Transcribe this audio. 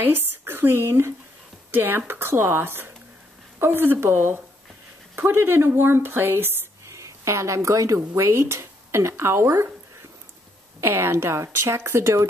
Nice, clean, damp cloth over the bowl. Put it in a warm place, and I'm going to wait an hour and check the dough.